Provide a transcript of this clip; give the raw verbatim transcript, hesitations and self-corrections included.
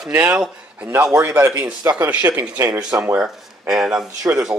Now and not worry about it being stuck on a shipping container somewhere. And I'm sure there's a